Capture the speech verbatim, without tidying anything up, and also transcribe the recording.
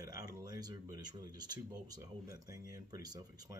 Out of the laser, but it's really just two bolts that hold that thing in. Pretty self-explanatory.